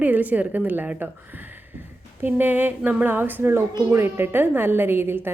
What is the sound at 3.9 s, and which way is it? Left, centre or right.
A woman's voice, right.